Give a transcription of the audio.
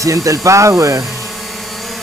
Siente el power.